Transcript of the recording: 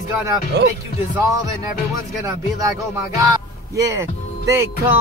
Gonna make you dissolve and everyone's gonna be like, oh my god. Yeah, they call.